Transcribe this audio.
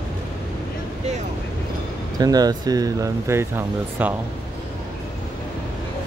真的是人非常的少。